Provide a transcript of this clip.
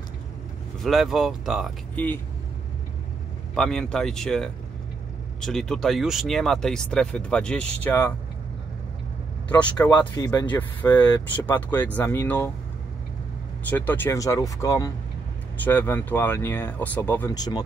W lewo, tak. I pamiętajcie, czyli tutaj już nie ma tej strefy 20. Troszkę łatwiej będzie w przypadku egzaminu, czy to ciężarówką, czy ewentualnie osobowym, czy